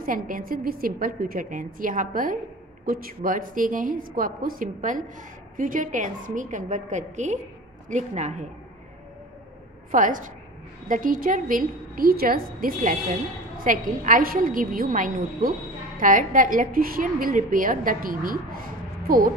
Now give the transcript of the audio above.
Sentences with simple future tense. यहाँ पर कुछ वर्ड्स दिए गए हैं, इसको आपको simple future tense में कन्वर्ट करके लिखना है। First, the teacher will teach us this lesson. Second, I shall give you my notebook. Third, the electrician will repair the TV. Fourth,